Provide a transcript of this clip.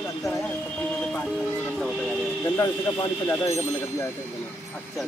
अंतर आया सब्जी में से पानी वानी में गंदा होता जा रहा है। गंदा जैसे का पानी फैलाता है, बंद कर दिया है। अच्छा।